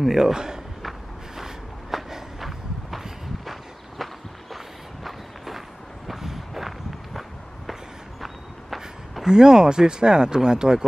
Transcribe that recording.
Joo. Joo, siis täällä tulee toi.